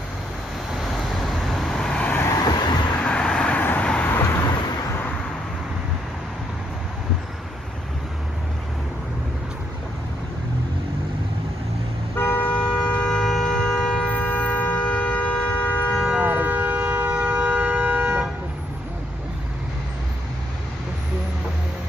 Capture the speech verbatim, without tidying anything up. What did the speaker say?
Nangyari? Bakit nag busina na yung